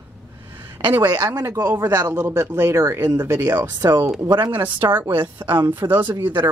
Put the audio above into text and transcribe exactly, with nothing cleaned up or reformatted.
Anyway, I'm gonna go over that a little bit later in the video. So what I'm gonna start with, um, for those of you that are